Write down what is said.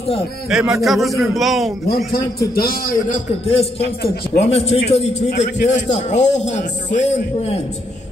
Hey, my cover's been blown. One time to die, and after this comes the Romans 3:23 declares that all have sinned, friends.